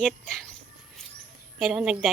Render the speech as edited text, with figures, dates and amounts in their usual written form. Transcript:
Kailangan nag.